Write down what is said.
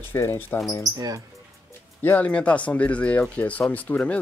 Diferente o tamanho, né? É. E a alimentação deles aí é o quê? É só mistura mesmo?